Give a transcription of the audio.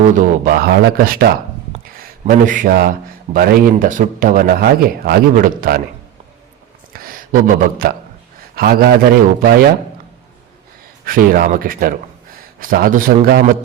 ಬಹಳ ಕಷ್ಟ. ಮನುಷ್ಯ ಬರೆಯಿಂದ ಸುಟ್ಟವನ ಹಾಗೆ ಆಗಿಬಿಡುತ್ತಾನೆ. ಒಬ್ಬ ಭಕ್ತ: ಹಾಗಾದರೆ ಉಪಾಯ? ಶ್ರೀರಾಮಕೃಷ್ಣರು: ಸಾಧುಸಂಗ ಮತ್ತು.